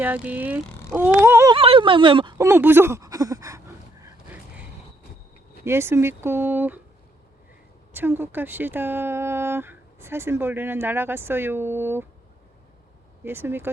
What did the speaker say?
이야기. 오, 엄마, 엄마, 엄마, 어머, 무서워. 예수 믿고 천국 갑시다. 사슴벌레는 날아갔어요. 예수 믿고.